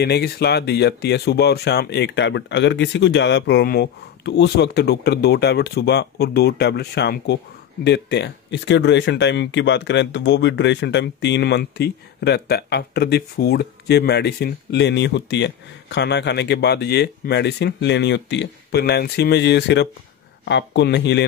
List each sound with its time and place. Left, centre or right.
0.0 s speech: left